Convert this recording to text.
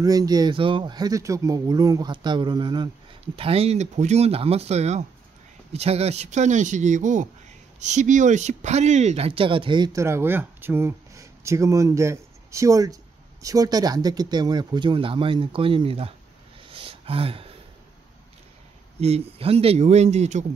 블루엔진에서 헤드 쪽 뭐 올라오는 것 같다 그러면은 다행히 보증은 남았어요. 이 차가 14년식이고 12월 18일 날짜가 되어 있더라고요. 지금은 이제 10월 달이 안 됐기 때문에 보증은 남아있는 건입니다. 이 현대 요 엔진이 조금.